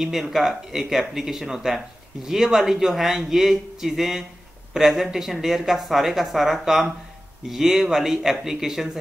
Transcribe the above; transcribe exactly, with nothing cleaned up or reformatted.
Email का एक application होता है। ये वाली जो है ये चीज़ें प्रेजेंटेशन लेयर का सारे का सारा काम ये वाली एप्लीकेशंस।